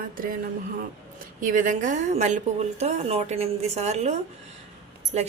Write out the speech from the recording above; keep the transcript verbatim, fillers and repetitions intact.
మాత్రే నమః. ఈ విధంగా మల్లె పువ్వులతో నూట ఎనిమిది సార్లు.